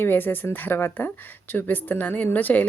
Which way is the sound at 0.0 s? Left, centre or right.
Left.